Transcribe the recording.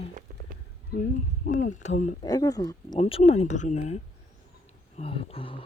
응? 어머, 더 애교를 엄청 많이 부리네. 아이고.